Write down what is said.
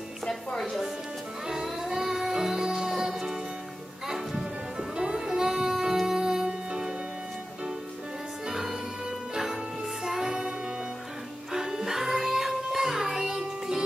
Step forward, Josie.